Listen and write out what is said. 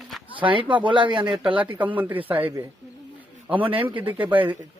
60માં બોલાવી અને તલાટી કમ મંત્રી સાહેબે અમને એમ કીધું કે ભાઈ.